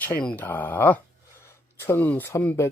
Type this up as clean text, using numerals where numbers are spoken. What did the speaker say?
차입니다. 1300.